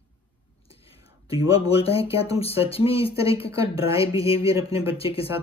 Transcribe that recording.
तो युवा बोलता है क्या तुम सच में इस तरीके का ड्राई बिहेवियर अपने बच्चे के साथ